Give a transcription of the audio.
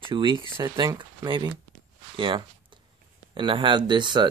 2 weeks, I think, maybe. Yeah. And I have this